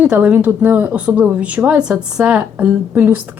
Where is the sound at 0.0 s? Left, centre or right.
Centre.